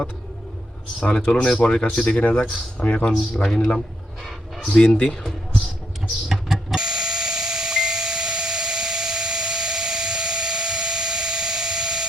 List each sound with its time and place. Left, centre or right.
0.9 s speech: left
3.4 s speech: centre
4.7 s speech: centre
6.2 s a sound: centre